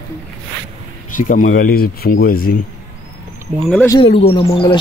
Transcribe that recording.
Shika mwangalizi, fungue simu. Muongeleshe ile lugha unamwongelesha.